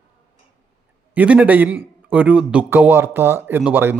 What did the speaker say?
ഇതിനിടയിൽ ഒരു ദുഃഖവാർത്ത എന്ന് പറയുന്നത്.